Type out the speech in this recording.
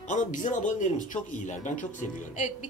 Ama bizim abonelerimiz çok iyiler. Ben çok seviyorum. Evet, bir